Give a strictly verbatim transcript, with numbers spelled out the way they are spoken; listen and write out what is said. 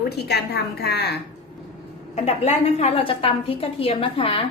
วิธีการทำค่ะ อันดับแรกนะคะ เราจะตำพริกกระเทียมนะคะ